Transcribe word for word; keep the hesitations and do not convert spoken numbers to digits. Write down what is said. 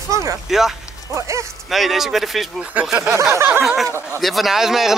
Vangen? Ja. Oh, echt? Nee, deze heb ik bij de visboer gekocht. Die heeft van huis meegenomen.